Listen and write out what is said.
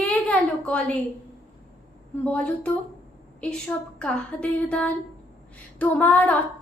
গেল কলে। বলো তো এসব কাহাদের দান? তোমার।